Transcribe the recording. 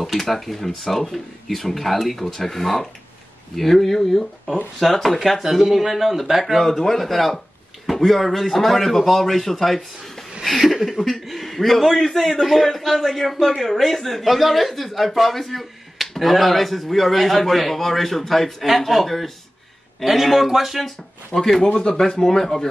Sopita King himself. He's from Cali. Go check him out. Yeah. You. Oh, shout out to the cats that's eating right now in the background. Yo, do I let that out? We are really supportive of all racial types. The more you say it, the more it sounds like you're fucking racist. I'm not racist. I promise you. I'm not racist. We are really supportive of all racial types and genders. Any more questions? Okay, what was the best moment of your